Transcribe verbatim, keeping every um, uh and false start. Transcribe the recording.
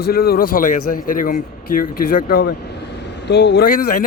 ছিল যে ওরা চলে গেছে, এরকম কি কিছু একটা হবে। তো ওরা কিন্তু যায় না।